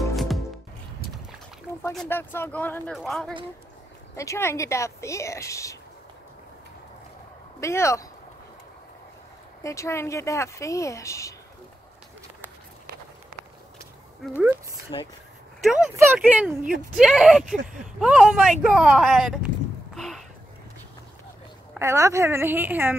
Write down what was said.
Little fucking ducks all going underwater. They try and get that fish. Bill. They try and get that fish. Oops. Snake. Don't fucking, you dick! Oh my god. I love him and hate him.